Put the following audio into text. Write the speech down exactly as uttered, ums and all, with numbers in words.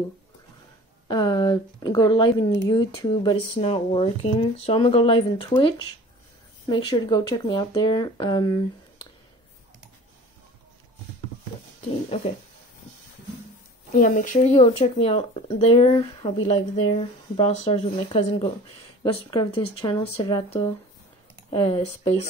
Uh, go live in YouTube, but it's not working. So I'm gonna go live in Twitch. Make sure to go check me out there. Um, okay. Yeah, make sure you go check me out there. I'll be live there. Brawl Stars with my cousin. Go, go subscribe to his channel, Serato, uh, space.